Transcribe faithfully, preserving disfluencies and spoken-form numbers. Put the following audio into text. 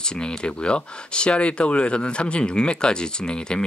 진행이 되고요. 씨알에이더블유에서는 삼십육 매까지 진행이 됩니다.